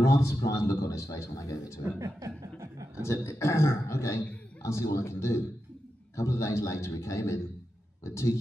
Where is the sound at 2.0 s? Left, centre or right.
Right.